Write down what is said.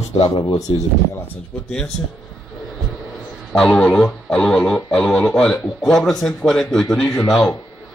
Mostrar para vocês aqui a relação de potência. Alô, alô, alô, alô, alô, alô. Olha, o Cobra 148 original.